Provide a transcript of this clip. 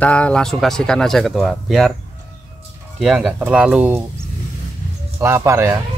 Kita langsung kasihkan aja ketua, biar dia nggak terlalu lapar ya.